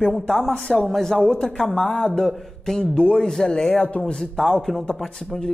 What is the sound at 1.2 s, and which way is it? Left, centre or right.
A man's voice, centre.